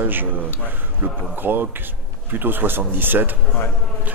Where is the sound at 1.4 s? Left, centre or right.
Right.